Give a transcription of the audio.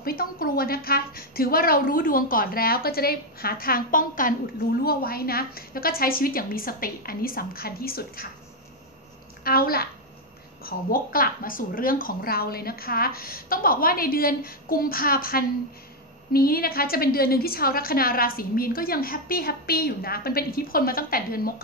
ไม่ต้องกลัวนะคะ ถือว่าเรารู้ดวงก่อนแล้วก็จะได้หาทางป้องกันอุดรูรั่วไว้นะ แล้วก็ใช้ชีวิตอย่างมีสติ อันนี้สำคัญที่สุดค่ะ เอาล่ะ ขอวกกลับมาสู่เรื่องของเราเลยนะคะ ต้องบอกว่าในเดือนกุมภาพันธ์ นี้นะคะ จะเป็นเดือนหนึ่งที่ชาวลัคนาราศีมีนก็ยัง happy happy อยู่นะ มันเป็นอิทธิพลมาตั้งแต่เดือนมก